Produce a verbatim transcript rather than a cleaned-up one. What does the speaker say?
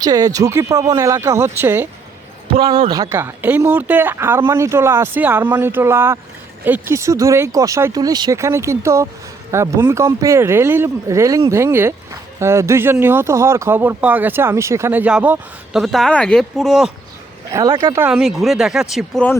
হচ্ছে ঝুঁকিপ্রবণ এলাকা হচ্ছে পুরানো ঢাকা। এই মুহূর্তে আরমানিটোলা আছি। আরমানিটোলা এই কিছু দূরেই কসাইটুলি, সেখানে কিন্তু ভূমিকম্পে রেলিং রেলিং ভেঙে দুইজন নিহত হওয়ার খবর পাওয়া গেছে। আমি সেখানে যাব, তবে তার আগে পুরো এলাকাটা আমি ঘুরে দেখাচ্ছি। পুরান।